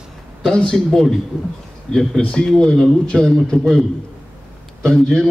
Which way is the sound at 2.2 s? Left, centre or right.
Left.